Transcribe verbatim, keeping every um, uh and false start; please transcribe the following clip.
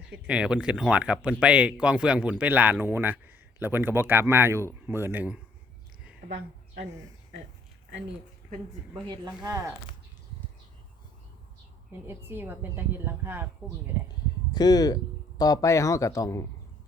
เออเพิ่นขึ้นฮอดครับเพิ่นไปกองเฟืองพุ่นไปล่าหนูนะแล้วเพิ่นก็บ่กลับมาอยู่มื้อหนึ่ง บางอันอันอันนี้เพิ่นสิบ่เฮ็ดหลังคา เห็น เอฟ ซี ว่าเป็นตาเฮ็ดหลังคาคุ้มอยู่เด้ คือต่อไปเฮาก็ต้อง